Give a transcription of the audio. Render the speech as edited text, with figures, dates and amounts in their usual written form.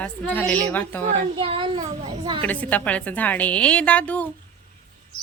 असं झालेलं आहे वातावरण. इकडे सीताफळाचं झाड आहे. ए दादू.